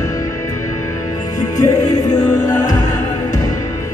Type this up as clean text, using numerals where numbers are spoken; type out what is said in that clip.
You gave your life.